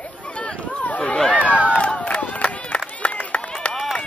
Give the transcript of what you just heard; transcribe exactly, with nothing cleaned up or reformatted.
Oh no.